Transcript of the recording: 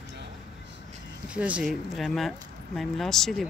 Donc là, j'ai vraiment même lâché les